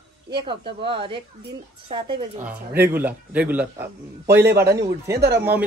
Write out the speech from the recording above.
एक हप्ता भयो, हरेक दिन 7 बजे उठ्छ। रेगुलर पहिल्यैबाट नि उठ्थेँ, तर मम्मी।